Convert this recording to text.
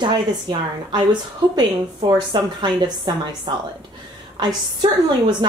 Dye this yarn, I was hoping for some kind of semi-solid. I certainly was